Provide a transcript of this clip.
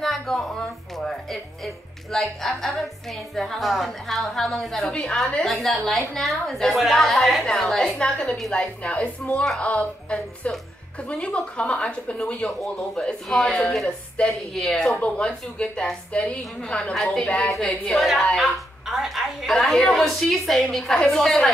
Not go on for? If like I've experienced that. How long is that? To be honest, like, is that life now? Is that it's not life now. Like, it's not gonna be life now. It's more of until, because when you become an entrepreneur, you're all over. It's hard to get a steady. Yeah. So, but once you get that steady, you kind of go back. Could, yeah. But I hear what she's saying because it's also like.